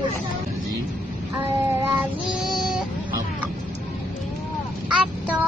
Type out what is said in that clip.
Allazi.